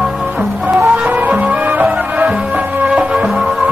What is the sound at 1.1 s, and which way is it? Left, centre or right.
Music, right.